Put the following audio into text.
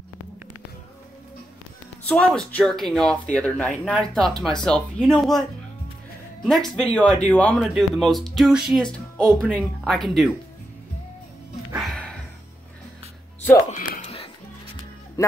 So I was jerking off the other night and I thought to myself, you know what? Next video I do, I'm gonna do the most douchiest opening I can do. So,